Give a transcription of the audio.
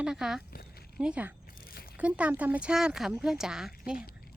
นะคะ นี่ค่ะ ขึ้นตามธรรมชาติค่ะเพื่อนๆจ๋าเนี่ย